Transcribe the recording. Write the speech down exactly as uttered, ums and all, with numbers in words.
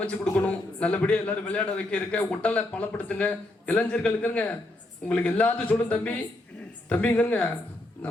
வச்சு கொடுக்கணும். நல்லபடியா எல்லாரும் விளையாட வைக்க இருக்க உடலை பலப்படுத்துங்க. இளைஞர்களுக்குங்க உங்களுக்கு எல்லாத்தையும் சொல்லும் தம்பி தம்பிங்க.